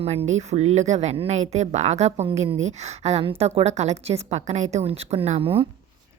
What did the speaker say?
అండి. ఫుల్గా వెన్న అయితే బాగా పొంగింది. అదంతా కూడా కలెక్ట్ చేసి పక్కన అయితే ఉంచుకున్నాము.